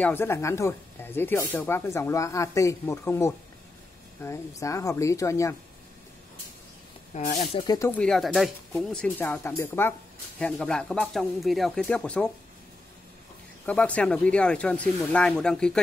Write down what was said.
Rất là ngắn thôi để giới thiệu cho các bác cái dòng loa AT101. Đấy, giá hợp lý cho anh em. Em sẽ kết thúc video tại đây. Cũng xin chào tạm biệt các bác. Hẹn gặp lại các bác trong video kế tiếp của shop. Các bác xem được video thì cho em xin một like, một đăng ký kênh.